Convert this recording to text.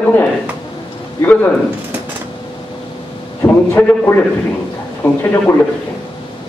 때문에 이것은 총체적 권력투쟁입니다. 총체적 권력투쟁.